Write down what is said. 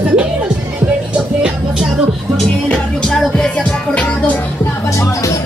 Bienvenido que ha pasado, porque el barrio claro que se ha transformado. La bala.